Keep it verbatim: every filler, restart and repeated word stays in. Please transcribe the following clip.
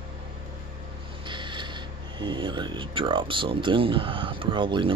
And I just dropped something. Probably number.